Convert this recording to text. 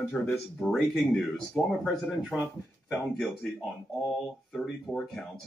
This breaking news. Former President Trump found guilty on all 34 counts.